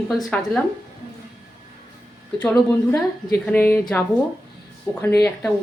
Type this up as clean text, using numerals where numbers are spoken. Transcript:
Simple সাজলাম। তো চলো বন্ধুরা, যেখানে যাব ওখানে একটা।